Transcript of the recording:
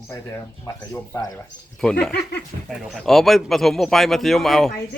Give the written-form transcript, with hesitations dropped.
ไปแต่มัธยมปลายวะ พุ่นน่ะ ไปดอก อ๋อ ไปประถมบ่ไป มัธยมเอา ไป